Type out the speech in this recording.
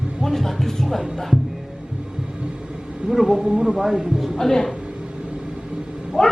문이 닫힐 수가 있다. 물어보고 물어봐야지. 아니.